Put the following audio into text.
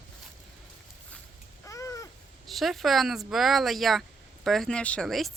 Шифера назбирала я, перегнивши листя.